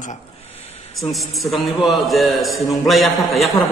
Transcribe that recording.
Chwng swkangni bo je swimung bwlai yapharkha, yaphar.